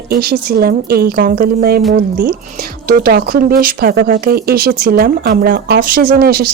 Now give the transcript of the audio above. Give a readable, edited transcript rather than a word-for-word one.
এসেছিলাম এই কঙ্কালী মায়ের মন্দির, তো তখন বেশ ফাঁকা ফাঁকাই এসেছিলাম। আমরা অফ সিজনে।